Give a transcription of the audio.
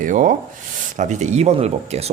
자, 밑에 2번을 볼게요.